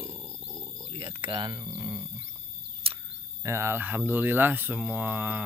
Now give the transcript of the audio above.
Lihat kan. Ya, alhamdulillah semua.